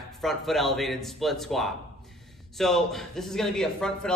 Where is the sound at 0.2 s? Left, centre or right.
Centre.